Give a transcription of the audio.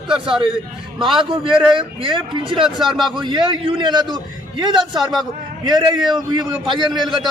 Sir ఇది మాకు వేరే ఏ పింఛన్ అది సార్, మాకు ఏ యూనియన్ అది ఏది సార్, మాకు వేరే 15,000 కట్ట.